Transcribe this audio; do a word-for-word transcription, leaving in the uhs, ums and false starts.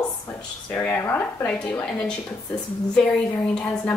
Which is very ironic, but I do. And then she puts this very, very intense number.